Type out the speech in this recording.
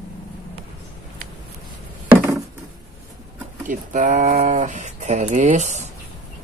Kita garis.